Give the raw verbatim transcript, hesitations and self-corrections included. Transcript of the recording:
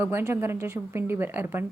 भगवान शंकरांच्या शिवपिंडीवर अर्पण.